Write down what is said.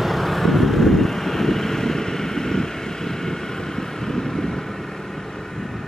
(no speech)